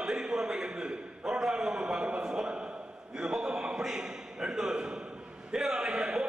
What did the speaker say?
வெறிக்குறவை என்று புரட்டாளர்கள் பகிர்வது போல இரு பக்கம் அப்படி ரெண்டு பேரலைகளை.